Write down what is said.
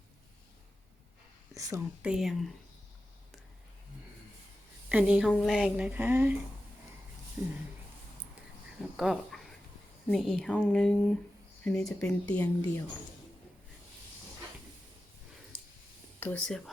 สองเตียง อันนี้ห้องแรกนะคะ แล้วก็มีอีกห้องนึง อันนี้จะเป็นเตียงเดี่ยว ตู้เสื้อผ้า